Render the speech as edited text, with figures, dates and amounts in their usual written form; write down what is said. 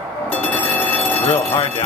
Real hard to